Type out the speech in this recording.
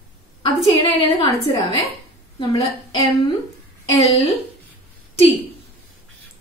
അത് ചെയ്യണ എങ്ങനെയാന്ന് കാണിച്ചു തരാവേ. നമ്മള് MLT.